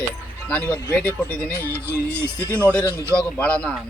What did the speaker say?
ನಾನು ಇವತ್ತು ಭೇಟಿ ಕೊಟ್ಟಿದ್ದೀನಿ. ಈ ಸ್ಥಿತಿ ನೋಡಿದ್ರೆ ನಿಜವಾಗೂ ಭಾಳ.